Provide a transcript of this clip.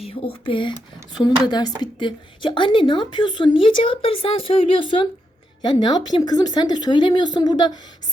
Oh be, sonunda ders bitti. Ya anne ne yapıyorsun? Niye cevapları sen söylüyorsun? Ya ne yapayım kızım, sen de söylemiyorsun burada.